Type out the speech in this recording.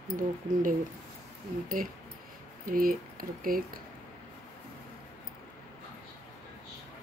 दो कुंडे थे, फिर ये करके एक।